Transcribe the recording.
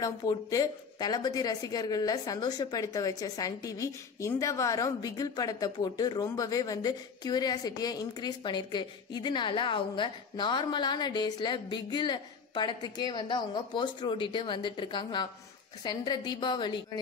படம் போட்டு தளபதி ரசிகர்களை சந்தோஷப்படுத்த வச்ச சன் டிவி இந்த வாரம் பிகில் படத்தை போட்டு ரொம்பவே வந்து கியூரியாசிட்டியை இன்க்ரீஸ் பண்ணிருக்கு. இதனால அவங்க நார்மலான டேஸ்ல பிகில் படத்துக்கே வந்து அவங்க போஸ்டர் ஓட்டிட்டு வந்துட்டு இருக்காங்களாம். சென்ற தீபாவளி.